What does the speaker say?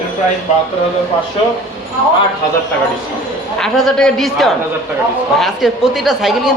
Price 72,500, 8,000 টাকা discount. 8,000 টাকা discount. 8,000 টাকা ডিসকাউন্ট। আজকে প্রতিটা সাইকেল।